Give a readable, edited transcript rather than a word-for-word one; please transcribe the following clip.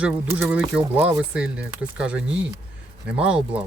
Дуже великі облави сильні. Хтось каже, ні, нема облав.